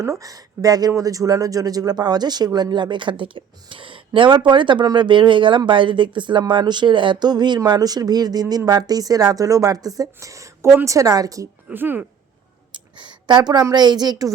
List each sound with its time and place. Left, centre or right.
0.0 s speech: right
6.5 s speech: right
11.7 s speech: right
12.7 s a woman's voice: right